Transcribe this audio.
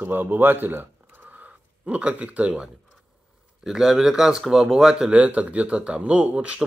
Обывателя, ну, как и к Тайваню. И для американского обывателя это где-то там. Ну, вот что.